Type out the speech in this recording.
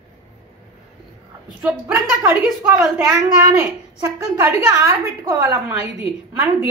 శుభ్రంగా కడిగేసుకోవాలి. తేంగానే చక్కగా కడిగి ఆరబెట్టుకోవాలమ్మా. ఇది మనం.